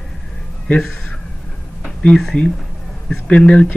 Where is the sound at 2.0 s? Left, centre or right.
Centre.